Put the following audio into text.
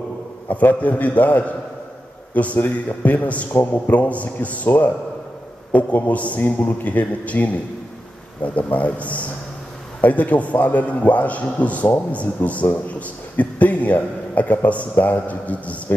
A fraternidade, eu serei apenas como o bronze que soa ou como o símbolo que retine, nada mais. Ainda que eu fale a linguagem dos homens e dos anjos e tenha a capacidade de desvendar.